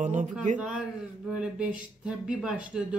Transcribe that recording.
O bugün. kadar böyle beşte bir başlığı.